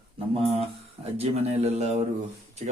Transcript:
ನಮ್ಮ ಅಜ್ಜಿ ಮನೆಯಲ್ಲೆಲ್ಲ ಅವರು.